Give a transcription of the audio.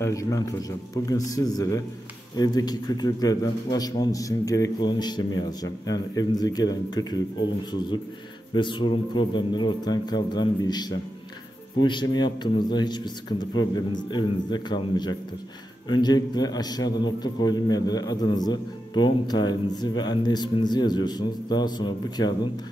Ercüment Hocam. Bugün sizlere evdeki kötülüklerden ulaşmanız için gerekli olan işlemi yazacağım. Yani evinize gelen kötülük, olumsuzluk ve sorun problemleri ortadan kaldıran bir işlem. Bu işlemi yaptığımızda hiçbir sıkıntı probleminiz evinizde kalmayacaktır. Öncelikle aşağıda nokta koyduğum yerlere adınızı, doğum tarihinizi ve anne isminizi yazıyorsunuz. Daha sonra bu kağıdın